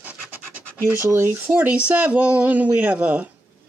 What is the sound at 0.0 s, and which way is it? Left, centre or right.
Scratch, right.